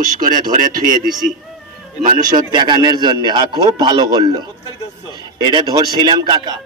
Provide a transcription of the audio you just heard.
করে ধরে থুয়ে দিছি মানুষের দেখানোর জন্য। হ্যাঁ, খুব ভালো করলো। এটা ধরছিলাম কাকা।